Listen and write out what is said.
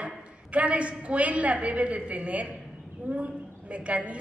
Cada escuela debe de tener un mecanismo.